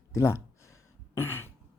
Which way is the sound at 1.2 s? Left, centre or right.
Left.